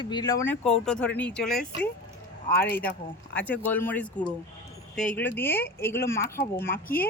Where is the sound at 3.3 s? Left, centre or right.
Centre.